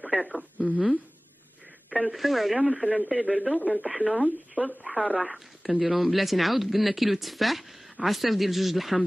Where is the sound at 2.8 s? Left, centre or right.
Left.